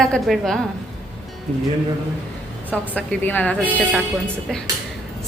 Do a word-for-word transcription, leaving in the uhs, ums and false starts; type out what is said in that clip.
ಹಾಕೋದು ಬೇಡವಾ? ಏನು ಬೇಡ. ಸಾಕ್ಸ್ ಹಾಕಿದ್ದೀನಿ, ಅದು ಅಷ್ಟೇ ಸಾಕು ಅನಿಸುತ್ತೆ.